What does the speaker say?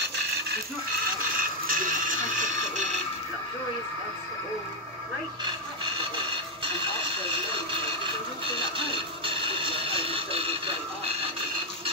It's not chaos. We have comfort for all, luxurious beds for all, great tech for all, and Artco's living spaces where you'll feel at home, if your home is filled with great art, that is.